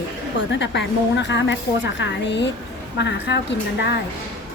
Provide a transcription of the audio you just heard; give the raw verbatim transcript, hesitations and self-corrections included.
เปิดตั้งแต่แปดโมงนะคะ แมคโครสาขานี้มาหาข้าวกินกันได้